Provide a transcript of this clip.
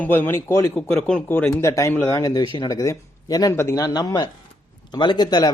9 மணி கோழி குக்குற குக்குற இந்த டைமில் தாங்க இந்த விஷயம் நடக்குது. என்னன்னு பார்த்தீங்கன்னா, நம்ம வழக்கத்தலை.